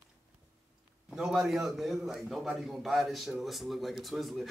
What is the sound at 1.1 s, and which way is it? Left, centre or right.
A man's voice, centre.